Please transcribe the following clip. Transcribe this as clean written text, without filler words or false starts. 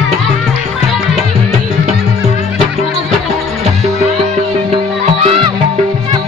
Makasih.